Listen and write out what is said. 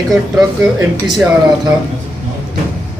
एक truck MP से आ रहा था।